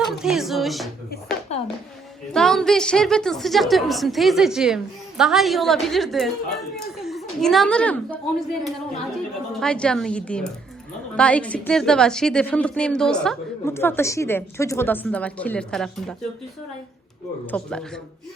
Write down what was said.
Teyzoş. Daha onu ben şerbetin sıcak dökmüşüm teyzeciğim. Daha iyi olabilirdi. İnanırım. 10 üzerinden 10 acayip. Hay canını yediğim. Daha eksikleri de var. Şeyde fındık neyim de olsa mutfakta şeyde çocuk odasında var kiler tarafında. Döktüyse orayı. Toplarız.